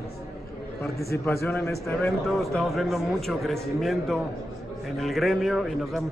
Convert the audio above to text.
Participación en este evento. Estamos viendo mucho crecimiento en el gremio y nos da